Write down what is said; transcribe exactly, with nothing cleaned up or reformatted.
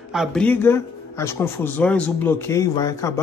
A briga, as confusões, o bloqueio vai acabar.